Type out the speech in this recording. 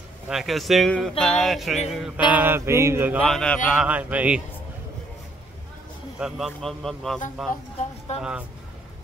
Like a super trooper, beams are gonna fly me. Bum bum bum bum bum bum bum.